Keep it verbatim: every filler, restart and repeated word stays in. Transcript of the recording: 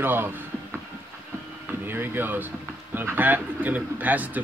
Off. And here he goes. Gonna pat, gonna pass it to.